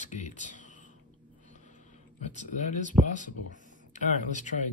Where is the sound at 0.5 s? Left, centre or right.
Left.